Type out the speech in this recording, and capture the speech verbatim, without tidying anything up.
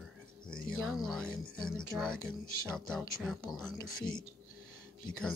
The young lion and the dragon shalt thou trample under feet, because.